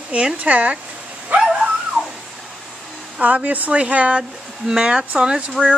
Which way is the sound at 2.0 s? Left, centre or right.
Centre.